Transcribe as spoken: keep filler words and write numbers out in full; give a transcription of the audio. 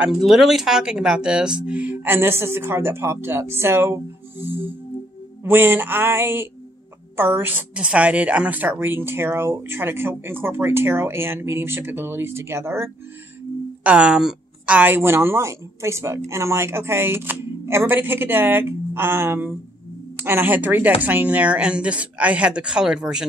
I'm literally talking about this, and this is the card that popped up. So when I first decided I'm gonna start reading tarot, try to co- incorporate tarot and mediumship abilities together, um, I went online, Facebook, and I'm like, okay, everybody pick a deck. Um, and I had three decks laying there, and this, I had the colored version.